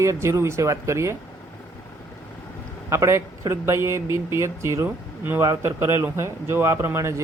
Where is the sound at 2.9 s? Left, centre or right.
Right.